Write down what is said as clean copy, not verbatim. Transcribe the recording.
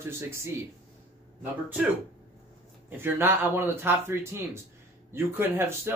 To succeed. Number two, if you're not on one of the top three teams, you could have still